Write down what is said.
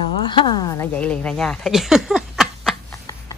Đó, nó dậy liền rồi nha, thấy chưa?